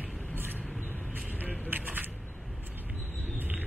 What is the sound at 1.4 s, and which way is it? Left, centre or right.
Vehicle, right.